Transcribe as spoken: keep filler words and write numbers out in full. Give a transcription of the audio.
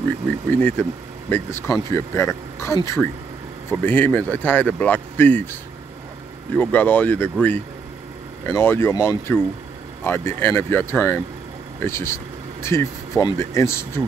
We, we, we need to make this country a better country for Bahamians. I tired of black thieves. You got all your degree and all you amount to at the end of your term, it's just thief from the institution.